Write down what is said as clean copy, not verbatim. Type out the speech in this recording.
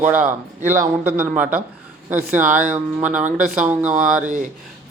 కూడా ఇలా ఉంటుందన్నమాట. మన వెంకటేశ్వర స్వామి వారి.